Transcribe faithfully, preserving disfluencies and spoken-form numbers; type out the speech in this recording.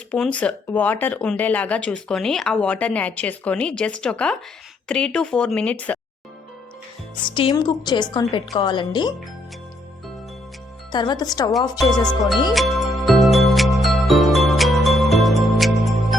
Spoons water ఉండేలాగా చూసుకొని ఆ వాటర్ని యాడ్ చేసుకొని జస్ట్ ఒక three to four minutes steam cook చేసుకొని పెట్టుకోవాలండి. తర్వాత స్టవ్ ఆఫ్ చేసేసుకొని.